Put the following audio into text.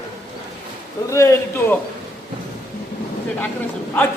चल रे निटू.